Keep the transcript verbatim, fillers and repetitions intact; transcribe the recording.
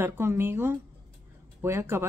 Conmigo. Voy a acabar.